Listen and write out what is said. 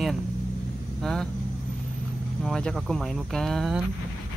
Hah? Mau ajak aku main bukan?